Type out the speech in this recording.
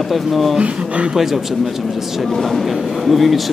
Na pewno on mi powiedział przed meczem, że strzeli bramkę. Mówił mi trzy